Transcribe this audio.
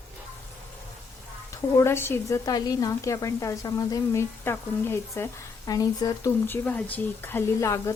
थोडं शिजत आली ना की आपण त्याच्यामध्ये मीठ टाकून घ्यायचं आहे. आणि जर तुमची भाजी खाली लागत